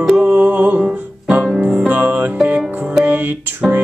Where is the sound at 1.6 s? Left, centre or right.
Centre.